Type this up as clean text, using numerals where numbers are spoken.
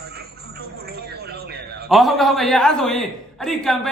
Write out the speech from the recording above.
ထုတ်ဖို့လုပ်နေရဗျာ။ အော်ဟုတ်ကဲ့ဟုတ်ကဲ့ရအဲ့ဆိုရင်အဲ့ဒီ campaign။